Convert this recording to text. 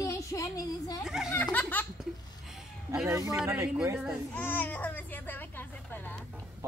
Bien, Sheni dice. A la Ingrid no le cuesta. Ay, mejor me siento, me cansé para.